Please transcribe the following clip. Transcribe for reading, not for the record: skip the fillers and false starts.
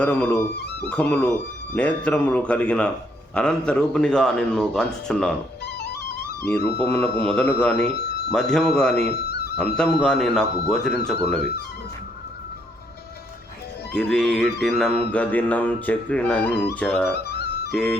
ఉదరములు, ముఖములు, నేత్రములు కలిగిన అనంత రూపునిగా నిన్ను కాంచుచున్నాను. నీ రూపమునకు మొదలు గాని, మధ్యము గాని, అంతము గాని నాకు గోచరించకున్నవి. కిరీటినం గదినం చక్రిణంచ. తే.